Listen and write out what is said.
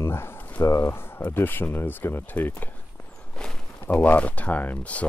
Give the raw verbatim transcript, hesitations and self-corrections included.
The addition is gonna take a lot of time, so.